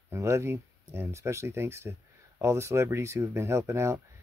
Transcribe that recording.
And love you. And especially thanks to all the celebrities who have been helping out.